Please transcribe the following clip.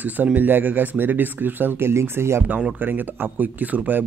Description मिल जाएगा guys. मेरे description के लिंक से ही आप डाउनलोड करेंगे तो आपको 21 रुपये।